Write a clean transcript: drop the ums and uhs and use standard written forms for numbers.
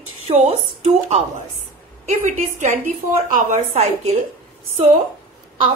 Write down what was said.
Shows 2 hours. If it is 24-hour cycle, so